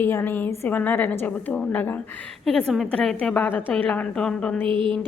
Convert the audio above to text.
అని శివనారాయణ చెబుతూ ఉండగా ఇక సుమిత్ర అయితే బాధతో ఇలా అంటూ ఉంటుంది. ఈ ఇంటి